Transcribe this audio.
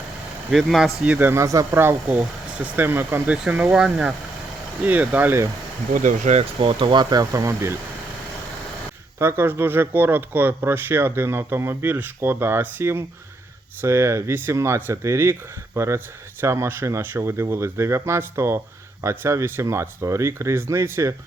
Від нас їде на заправку системи кондиціонування і далі буде вже експлуатувати автомобіль. Також дуже коротко про ще один автомобіль Шкода А7. Це 18 рік. Перед ця машина, що ви дивились, 19-го, а ця 18-го. Рік різниці.